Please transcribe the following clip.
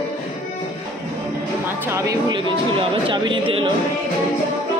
মা চাবি ভুলে গেছিলো, আবার চাবি নিতে এলো।